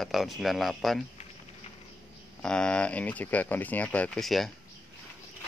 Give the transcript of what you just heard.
Tahun 98. Ini juga kondisinya bagus ya.